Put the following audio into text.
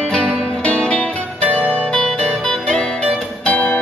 (no speech)